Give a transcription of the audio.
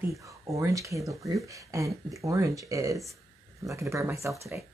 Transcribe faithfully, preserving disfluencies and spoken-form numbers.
The orange candle group, and the orange is, I'm not gonna burn myself today.